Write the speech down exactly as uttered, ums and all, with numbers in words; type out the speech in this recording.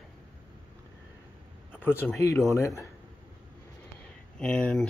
I put some heat on it, and